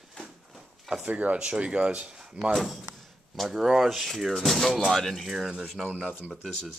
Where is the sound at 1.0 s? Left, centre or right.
Right.